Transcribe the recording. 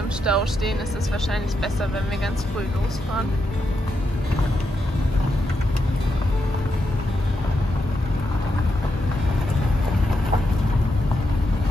Im Stau stehen, ist es wahrscheinlich besser, wenn wir ganz früh losfahren.